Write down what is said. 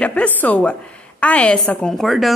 Pessoa. A essa concordância.